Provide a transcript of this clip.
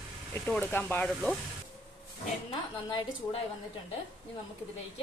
ഇട്ട് കൊടുക്കാൻ പാടുള്ളൂ. എണ്ണ നന്നായിട്ട് ചൂടായി വന്നിട്ടുണ്ട്. ഇനി നമുക്കിതിലേക്ക്